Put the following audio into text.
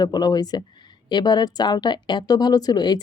পোলাও হয়েছে। এবারের চালটা এত ভালো ছিল, এই।